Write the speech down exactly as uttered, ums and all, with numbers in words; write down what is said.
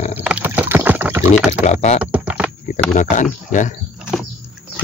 Ini air kelapa kita gunakan ya.